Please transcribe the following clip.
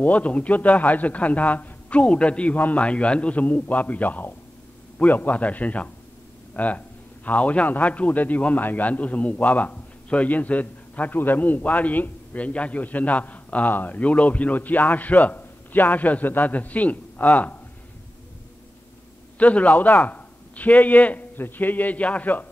我总觉得还是看他住的地方满园都是木瓜比较好，不要挂在身上。哎，好像他住的地方满园都是木瓜吧，所以因此他住在木瓜林，人家就称他啊，优楼频螺迦叶，迦叶是他的姓啊。这是老大，切耶是切耶迦叶。